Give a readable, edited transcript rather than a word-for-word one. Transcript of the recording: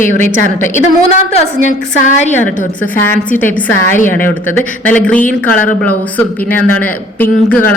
Favourite ആണ് കേട്ടോ. ഇത് മൂന്നാമത്തെ ദിവസം ഞാൻ സാരിയാണ് കേട്ടോ എടുത്തത്. ഫാൻസി ടൈപ്പ് സാരിയാണ് എടുത്തത്. നല്ല ഗ്രീൻ കളർ ബ്ലൗസും പിന്നെ എന്താണ് പിങ്ക് കളർ.